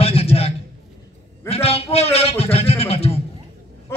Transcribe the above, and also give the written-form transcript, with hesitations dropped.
Budget yake. Nende ambolere mbu chachene Matungu.